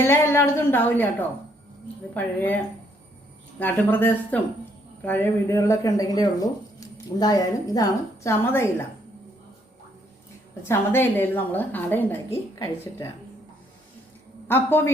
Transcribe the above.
ഇല എല്ലായിടത്തും ഉണ്ടാവില്ല കേട്ടോ. ഇത് പഴയ നാട്ടുപ്രദേശത്തും പഴയ വീടുകളിലൊക്കെ ഉണ്ടെങ്കിലേ ഉള്ളൂ. എന്തായാലും ഇതാണ് ചമതയില. ചമതയിലയിൽ നമ്മൾ അടയുണ്ടാക്കി കഴിച്ചിട്ടാണ്. അപ്പോൾ.